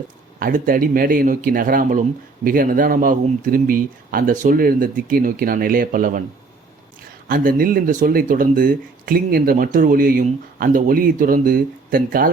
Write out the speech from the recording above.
அடுத்த அடி மேடையை நோக்கி நகராமலும் மிக நிதானமாகவும் திரும்பி அந்த சொல் எழுந்த திக்கை நோக்கி நான் இளைய பல்லவன். அந்த நில் என்ற சொல்லை தொடர்ந்து கிளிங் என்ற மற்றொரு ஒலியையும், அந்த ஒலியை தொடர்ந்து தன் கால.